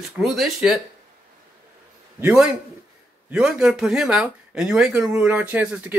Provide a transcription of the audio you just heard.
Screw this shit. You ain't gonna put him out, and you ain't gonna ruin our chances to get.